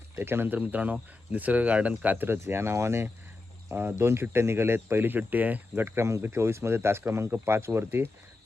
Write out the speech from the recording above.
त्याच्यानंतर मित्रांनो, निसर्ग गार्डन कात्रज या नावाने दोन चिठ्ठ्या निघाल्या आहेत. पहिली चिठ्ठी आहे गट क्रमांक 24मध्ये तास क्रमांक 5वरती.